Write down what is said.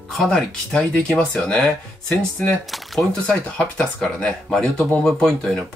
かなり期待できますよね。先日ね、ポイントサイトハピタスからね、マリオットボンボイポイントへの